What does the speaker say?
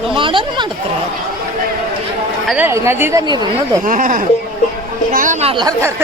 ಮಾಡೋರು ಮಾಡ್ತಾರೆ. ಅದೇ ನದಿದ ನೀರು ಅನ್ನೋದು. ಸ್ನಾನ ಮಾಡ್ಲಾರ್ದಾರ.